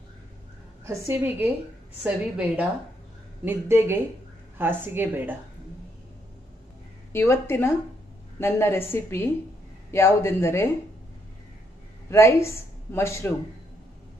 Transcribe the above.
ಹಸಿವಿಗೆ ಸವಿ ಬೇಡ, ನಿದ್ದೆಗೆ ಹಾಸಿಗೆ ಬೇಡ. ಇವತ್ತಿನ ನನ್ನ ರೆಸಿಪಿ ಯಾವುದೆಂದರೆ ರೈಸ್ ಮಶ್ರೂಮ್.